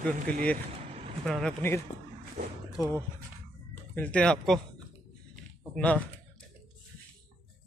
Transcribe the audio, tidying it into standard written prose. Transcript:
उनके लिए बनाना पनीर। तो मिलते हैं आपको अपना।